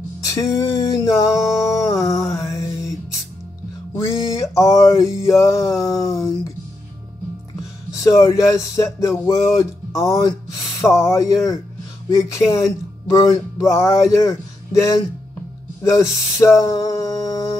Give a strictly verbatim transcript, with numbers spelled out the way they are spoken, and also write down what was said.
Tonight, we are young. So let's set the world on fire. We can burn brighter than the sun.